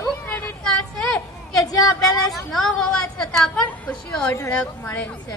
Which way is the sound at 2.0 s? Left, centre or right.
Left.